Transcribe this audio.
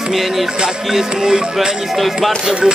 Zmienisz, taki jest mój penis, to jest bardzo głupie.